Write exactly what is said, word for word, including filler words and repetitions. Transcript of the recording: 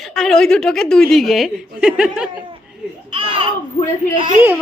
আর ওই দুটোকে দুই দিকে। ঘুরে ফিরে। কি?